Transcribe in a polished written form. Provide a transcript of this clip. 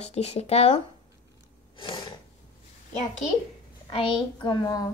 Disecado. Y aquí hay como.